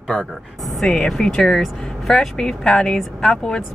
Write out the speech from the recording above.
Burger. Let's see, it features fresh beef patties, applewood